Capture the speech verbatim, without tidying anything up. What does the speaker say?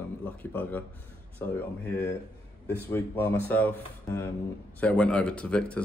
Um, lucky bugger. So I'm here this week by myself. Um, so I went over to Victor's.